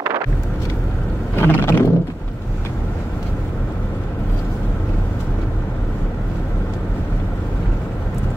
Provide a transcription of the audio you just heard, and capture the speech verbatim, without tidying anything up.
(no speech)